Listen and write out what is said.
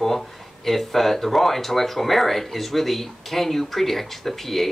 If the raw intellectual merit is really, can you predict the pH